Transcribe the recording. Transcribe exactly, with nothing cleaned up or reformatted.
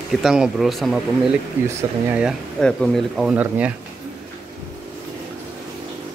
Kita ngobrol sama pemilik usernya ya, eh pemilik ownernya.